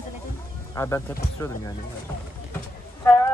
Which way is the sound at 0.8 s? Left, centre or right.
Centre.